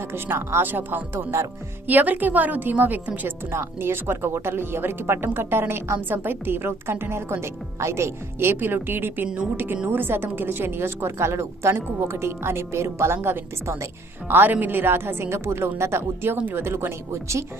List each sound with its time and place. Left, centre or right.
0.1 s a woman's voice: right